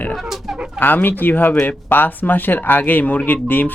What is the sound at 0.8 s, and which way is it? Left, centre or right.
Speech, left.